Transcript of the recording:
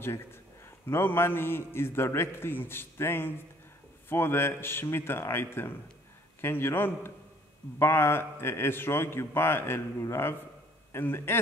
Object. No money is directly exchanged for the Shmitta item. You don't buy a esrog, you buy a lulav, and the